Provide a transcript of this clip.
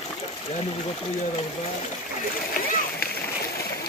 Ya, nou vous retrouv la-ba.